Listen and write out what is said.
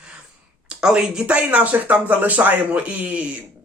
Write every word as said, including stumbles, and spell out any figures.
Але й дітей наших там залишаємо, і.